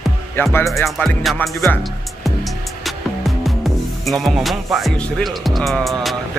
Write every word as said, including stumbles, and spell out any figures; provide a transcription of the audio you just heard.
Yang paling yang paling nyaman juga. Ngomong-ngomong Pak Yusril eh,